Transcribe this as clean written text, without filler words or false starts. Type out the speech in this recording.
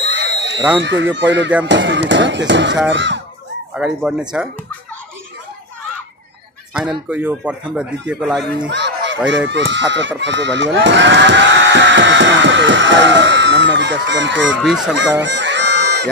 राउन्डको यो पहिलो गेम कसले जित्छ त्यसअनुसार अगाडि बढ्नेछ। फाइनलको यो प्रथम र द्वितीयको लागि भइरहेको छात्रतर्फको भलिबल। कृष्ण 21, नमुना विद्या सदनको 20 अङ्क।